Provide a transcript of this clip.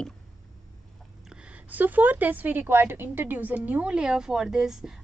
So for this we require to introduce a new layer for this.